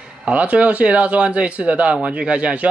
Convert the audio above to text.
好了，最后谢谢大家收看这一次的大人玩具开箱，希望。